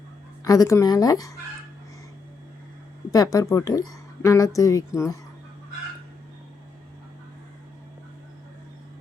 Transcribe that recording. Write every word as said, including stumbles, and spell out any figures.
அதுக்கு மேலே பெப்பர் போட்டு நல்லா தூவிக்குங்க.